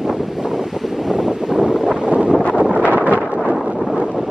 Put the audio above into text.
(no speech)